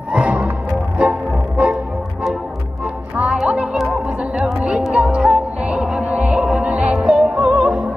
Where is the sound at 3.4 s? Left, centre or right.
Right.